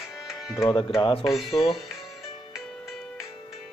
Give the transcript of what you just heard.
Draw the grass also.